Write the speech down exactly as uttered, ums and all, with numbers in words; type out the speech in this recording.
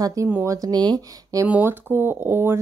साथ ही मौत ने मौत को और।